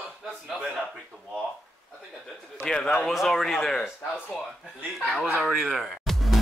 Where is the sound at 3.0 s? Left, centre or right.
Centre.